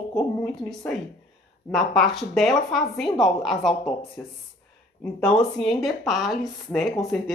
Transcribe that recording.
Focou muito nisso aí, na parte dela fazendo as autópsias. Então, assim, em detalhes, né, com certeza.